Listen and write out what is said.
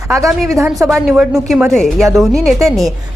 आगामी विधानसभा निवडणुकीमध्ये या दोन्ही नेत्यांनी